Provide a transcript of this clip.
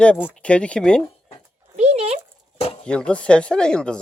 Bu kedi kimin? Benim. Yıldız sevsene Yıldız'ı.